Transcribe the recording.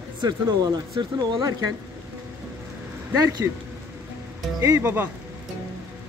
Sırtını ovalar. Sırtını ovalarken der ki, ey baba,